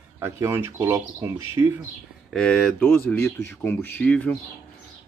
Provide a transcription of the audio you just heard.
Aqui é onde coloco o combustível, 12 litros de combustível.